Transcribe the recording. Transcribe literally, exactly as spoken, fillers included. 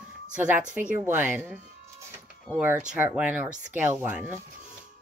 So that's figure one, or chart one, or scale one.